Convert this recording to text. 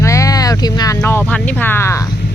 แล้วทีมงานนอพันนิพา